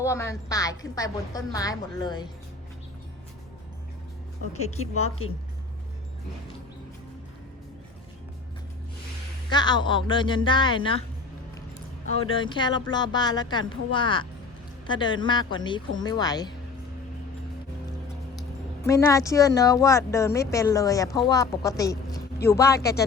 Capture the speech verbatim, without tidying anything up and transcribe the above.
ราะว่ามันไต่ขึ้นไปบนต้นไม้หมดเลย โอเค keep walking. ก็เอาออกเดินจนได้นะ เอาเดินแค่รอบๆบ้านแล้วกัน เพราะว่าถ้าเดินมากกว่านี้คงไม่ไหว ไม่น่าเชื่อเนอะว่าเดินไม่เป็นเลยอะเพราะว่าปกติอยู่บ้านแกจะ